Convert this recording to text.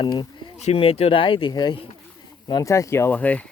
ชิเมโจไดติเฮ้ย นอนชาเขียวว่ะเฮ้ย